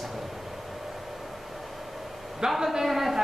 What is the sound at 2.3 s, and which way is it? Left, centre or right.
Speech, centre.